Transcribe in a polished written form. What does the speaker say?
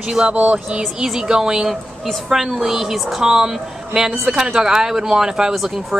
Level. He's easygoing, he's friendly, he's calm. Man, this is the kind of dog I would want if I was looking for